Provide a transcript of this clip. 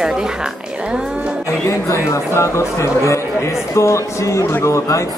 有啲鞋啦。現在はスタート地点でゲストチームの第